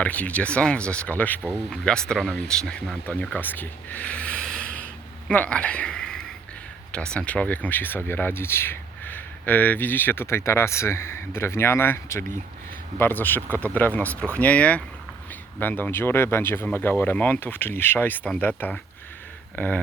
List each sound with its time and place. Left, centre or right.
0.0 s speech: left
1.4 s speech: right
1.7 s speech: centre
4.4 s snort: centre
5.3 s speech: left
13.0 s speech: left
15.6 s speech: left